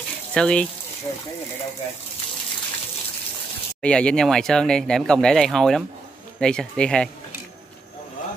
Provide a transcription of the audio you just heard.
Sorry. Bây giờ Vinh ra ngoài sơn đi, để em công để đây hôi lắm. Đi đi hê.